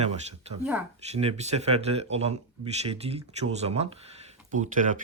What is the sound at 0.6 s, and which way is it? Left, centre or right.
Speech, centre.